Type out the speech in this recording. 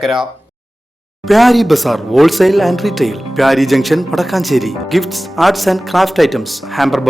Pyari Bazar wholesale and retail, Pyari Junction, Vadakkanchery. Gifts, arts and craft items, hamper.